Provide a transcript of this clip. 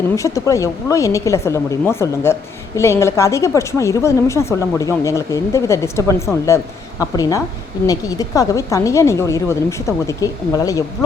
நிமிஷத்துக்குள்ளே எவ்வளோ எண்ணிக்கையில் சொல்ல முடியுமோ சொல்லுங்கள். இல்லை எங்களுக்கு அதிகபட்சமாக 20 நிமிஷம் சொல்ல முடியும், எங்களுக்கு எந்த வித டிஸ்டர்பன்ஸும் இல்லை அப்படின்னா இன்றைக்கி இதுக்காகவே தனியாக நீங்கள் ஒரு 20 நிமிஷத்தை ஒதுக்கி உங்களால் எவ்வளோ